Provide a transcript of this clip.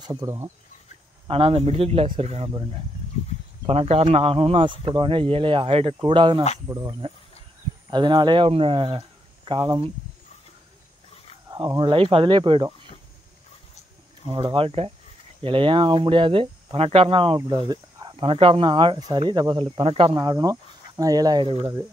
ஆசைப்படுவான். ஆனால் அந்த middle class இருக்காங்க பாருங்கள், பணக்காரன் ஆகணும்னு ஆசைப்படுவாங்க, ஏழை ஆகிடக்கூடாதுன்னு ஆசைப்படுவாங்க. அதனாலே அவங்க காலம், அவங்க லைஃப் அதிலே போயிடும். அவங்களோட வாழ்க்கை ஏழையும் ஆக முடியாது, பணக்காரனாகவும் ஆகக்கூடாது. பணக்காரனாக சாரி தப்பாக சொல்ல, பணக்காரன் ஆகணும், ஆனால் ஏழை ஆகிடக்கூடாது.